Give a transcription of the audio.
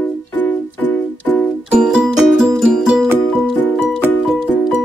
(no speech)